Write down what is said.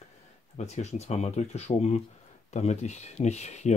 Ich habe jetzt hier schon zweimal durchgeschoben, damit ich nicht hier